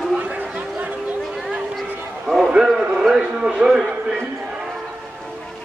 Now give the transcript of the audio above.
Gaan we verder met race nummer 17.